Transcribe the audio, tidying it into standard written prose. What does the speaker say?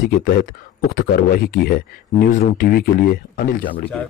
के तहत उक्त कार्रवाई की है। News room TV के लिए अनिल जांगड़े की।